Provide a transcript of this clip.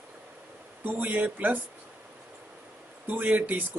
2a plus 2at square.